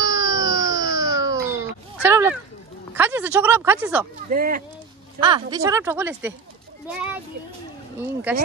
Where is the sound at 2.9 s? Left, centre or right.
Centre.